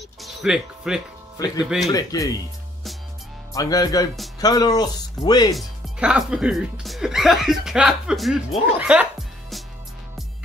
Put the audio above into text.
Flick, flick, flick the bean. Flicky. I'm going to go cola or squid. Cat food. It's cat food. What?